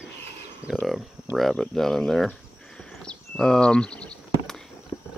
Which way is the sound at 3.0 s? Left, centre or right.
Centre.